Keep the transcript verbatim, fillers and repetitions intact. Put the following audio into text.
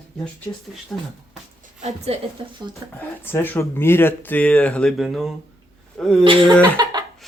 Я ж в чистих штанах. А це это що таке? Це щоб міряти глибину. Е,